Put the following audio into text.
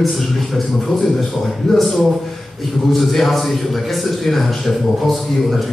Zwischen Lichtenberg 47 und SV Lüdersdorf. Ich begrüße sehr herzlich unseren Gästetrainer, Herrn Steffen Borkowski, und natürlich